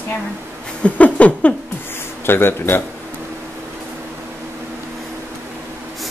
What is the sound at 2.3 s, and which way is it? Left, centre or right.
Speech, left.